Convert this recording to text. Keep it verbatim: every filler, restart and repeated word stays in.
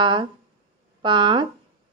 पाँच।